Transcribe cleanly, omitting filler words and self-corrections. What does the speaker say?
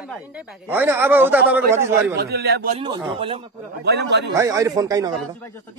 होइन, अब उता तपाईँको भतिज बुहारी भन्नु है, अहिले फोन कहीँ नगर्नु त।